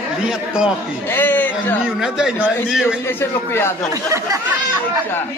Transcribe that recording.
Linha top. Eita. É 1000, não é 10 não, é 1000, hein? Esse é meu cunhado. Eita.